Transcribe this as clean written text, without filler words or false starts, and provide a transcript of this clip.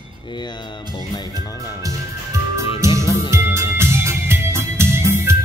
Cái bộ này phải nói là nghe nét lắm nha anh em.